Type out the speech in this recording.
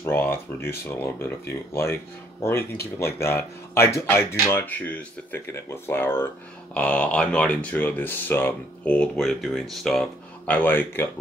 Broth, reduce it a little bit if you like, or you can keep it like that. I do not choose to thicken it with flour. I'm not into this old way of doing stuff. I like